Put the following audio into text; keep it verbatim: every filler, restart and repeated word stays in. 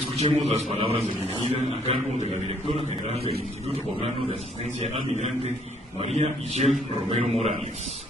Escuchemos las palabras de bienvenida a cargo de la directora general del Instituto Poblano de Asistencia al Migrante, María Ixchel Romero Morales.